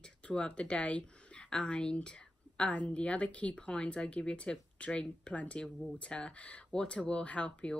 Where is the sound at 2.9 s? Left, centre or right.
Left.